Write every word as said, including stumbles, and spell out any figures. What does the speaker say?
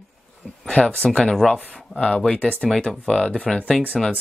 have some kind of rough uh, weight estimate of uh, different things, and let's